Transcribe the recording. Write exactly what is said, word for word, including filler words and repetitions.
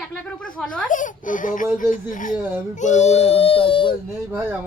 এক লাখের উপরে ফলোয়ার। ও বাবার কাছে নিয়ে আমি পারবো না, এখন কাজ বাজ নেই ভাই আমার।